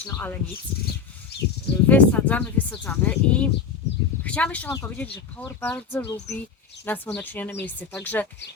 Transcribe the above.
No ale nic. Wysadzamy, wysadzamy i chciałam jeszcze Wam powiedzieć, że por bardzo lubi nasłonecznione miejsce, także